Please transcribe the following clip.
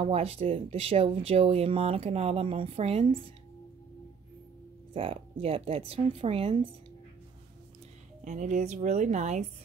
I watched the show with Joey and Monica and all of them on Friends. So, yep, that's from Friends. And it is really nice.